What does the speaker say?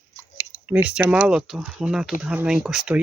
Місця мало, то вона тут гарненько стоїть.